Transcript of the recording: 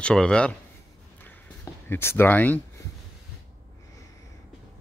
It's over there. It's drying.